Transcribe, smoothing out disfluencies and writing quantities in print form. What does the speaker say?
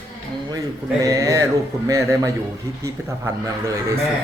โอ้ยคุณแม่รูปคุณแม่ได้มาอยู่ที่พิพิธภัณฑ์เมืองเลยได้สุด